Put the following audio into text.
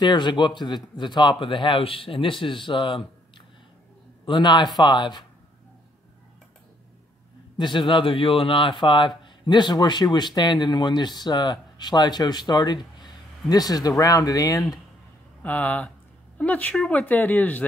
Stairs that go up to the top of the house, and this is Lanai 5. This is another view of Lanai 5. And this is where she was standing when this slideshow started. And this is the rounded end. I'm not sure what that is.